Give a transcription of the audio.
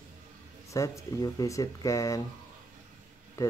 Sites you visit can.